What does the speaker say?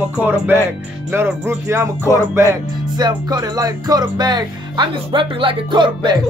A quarterback, not a rookie, I'm a quarterback. Self cut it like a quarterback. I'm just rapping like a quarterback.